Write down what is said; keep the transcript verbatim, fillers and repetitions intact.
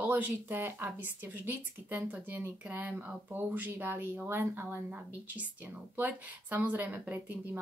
Dôležité, aby ste vždycky tento denný krém používali len a len na vyčistenú pleť. Samozrejme, predtým by mal